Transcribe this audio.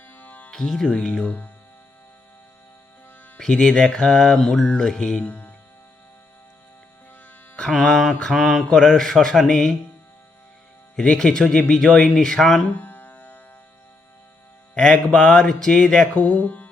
কি রইল? ফিরে দেখা মূল্যহীন। খাঁ খাঁ করার শ্মশানে রেখেছ যে বিজয় নিশান, একবার চেয়ে দেখো।